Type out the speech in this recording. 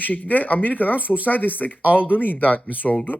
Şekilde Amerika'dan sosyal destek aldığını iddia etmesi oldu.